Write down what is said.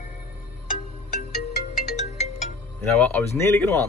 You know what? I was nearly going to